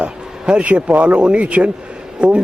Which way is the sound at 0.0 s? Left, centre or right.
Right.